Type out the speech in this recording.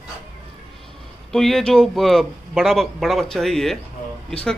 तो ये जो बड़ा बड़ा बच्चा है ये, इसका।